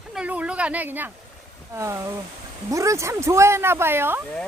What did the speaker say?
하늘로 올라가네 그냥. 물을 참 좋아했나 봐요. 예.